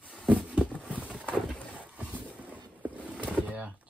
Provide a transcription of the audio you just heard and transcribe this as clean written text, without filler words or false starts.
Yeah.